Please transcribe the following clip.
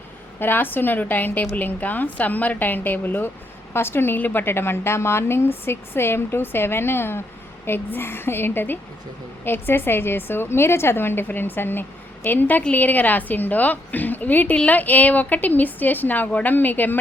రాస్తున్నాడు time table. ఇంకా summer time table. First నీళ్లు పట్టడం అంట. Morning 6 AM to 7 ఏంటది, ఎక్సర్సైజెస్. మీరే చదవండి ఫ్రెండ్స్ అన్నీ ఎంత క్లియర్గా రాసిండో. వీటిల్లో ఏ ఒక్కటి మిస్ చేసినా కూడా మీకు.